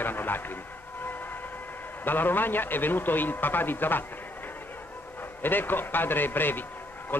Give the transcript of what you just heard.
Erano lacrime. Dalla Romagna è venuto il papà di Zavatta. Ed ecco padre Brevi con